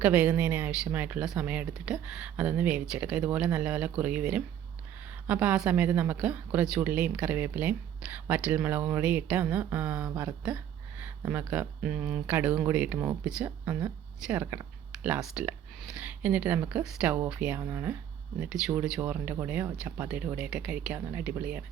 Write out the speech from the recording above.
ഒക്കെ വേകുന്നതിന് ആവശ്യമായിട്ടുള്ള സമയം എടുത്തിട്ട് അതൊന്ന് വേവിച്ചെടുക്കുക. ഇതുപോലെ നല്ലപോലെ കുറുകി വരും. അപ്പോൾ ആ സമയത്ത് നമുക്ക് കുറച്ച് ഉള്ളിയും കറിവേപ്പിലയും വറ്റൽമുളകും കൂടി ഇട്ട് ഒന്ന് വറുത്ത് നമുക്ക് കടുകും കൂടി ഇട്ട് മൂപ്പിച്ച് ഒന്ന് ചേർക്കണം ലാസ്റ്റിൽ. എന്നിട്ട് നമുക്ക് സ്റ്റൗ ഓഫ് ചെയ്യാവുന്നതാണ്. എന്നിട്ട് ചൂട് ചോറിന്റെ കൂടെയോ ചപ്പാത്തിയുടെ കൂടെയൊക്കെ കഴിക്കാവുന്നതാണ്. അടിപൊളിയാണ്.